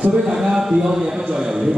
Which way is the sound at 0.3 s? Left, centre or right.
Centre.